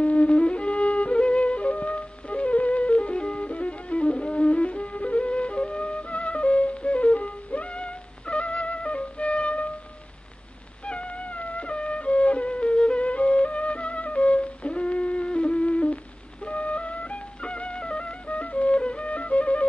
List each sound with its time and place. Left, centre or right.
0.0 s music: left
10.9 s music: left